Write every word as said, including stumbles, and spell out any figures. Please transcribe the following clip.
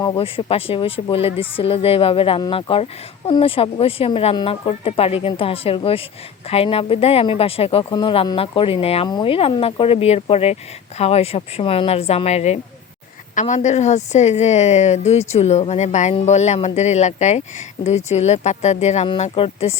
অবশ্য পাশে বসে বলে দিচ্ছিলো যে এইভাবে রান্না কর। অন্য সব গোশই আমি রান্না করতে পারি, কিন্তু হাঁসের গোশ খাই না বিধায় আমি বাসায় কখনো রান্না করি নাই। আম্মুই রান্না করে বিয়ের পরে খাওয়াই সবসময় ওনার জামাইরে। আমাদের হচ্ছে যে দুই চুলো, মানে বাইন বলে আমাদের এলাকায়, দুই চুলো পাতা দিয়ে রান্না করতেছে।